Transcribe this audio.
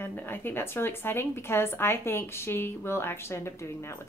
And I think that's really exciting because I think she will actually end up doing that with